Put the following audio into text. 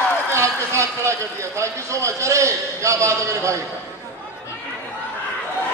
आपके साथ खड़ा कर दिया। Thank you so much. अरे क्या बात है मेरे भाई।